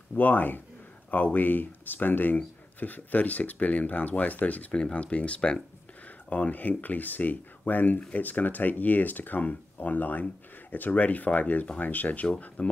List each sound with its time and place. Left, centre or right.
0.1 s speech: left